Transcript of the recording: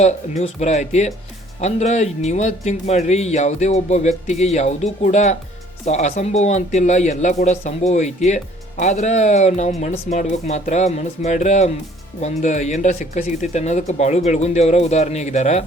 News ಬರೈತಿ. ಅಂದ್ರೆ ನೀವೇ think ಮಾಡಿರಿ, ಯಾವುದೇ ಒಬ್ಬ ವ್ಯಕ್ತಿಗೆ ಯಾವುದೂ ಕೂಡ ಅಸಂಭವ ಅಂತಿಲ್ಲ, ಎಲ್ಲ ಕೂಡ ಸಂಭವ ಐತಿ. ಆದ್ರೆ ನಾವು ಮನಸ್ಸು ಮಾಡ್ಬೇಕು ಮಾತ್ರ. ಮನಸ್ಸು ಮಾಡ್ರೆ ಒಂದು ಏನರ ಸಿಕ್ಕ ಸಿಗ್ತೈತೆ ಅನ್ನೋದಕ್ಕೆ ಬಾಳು ಬೆಳಗುಂದಿ ಅವರ ಉದಾಹರಣೆ ಆಗಿದ್ದಾರೆ.